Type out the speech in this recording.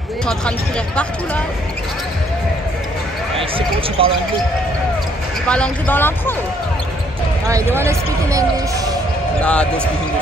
Je suis en train de courir partout là. Je sais comment tu parles anglais. Je parle anglais dans l'intro. Alright, you wanna speak in English? Nah, don't speak English.